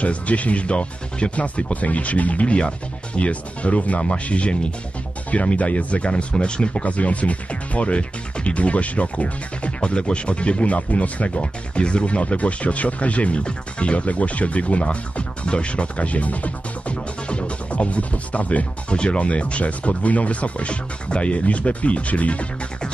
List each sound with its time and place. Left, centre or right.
0.0 s speech: left
6.8 s speech: left